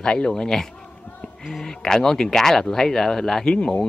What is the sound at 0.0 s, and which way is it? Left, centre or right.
Speech, left.